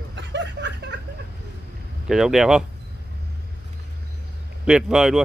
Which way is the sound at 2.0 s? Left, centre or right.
Centre.